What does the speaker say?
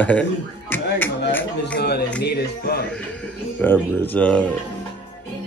I ain't gonna lie, that bitch hard and neat as fuck. That bitch hard.